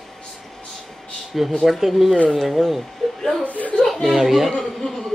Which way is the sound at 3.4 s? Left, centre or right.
Left.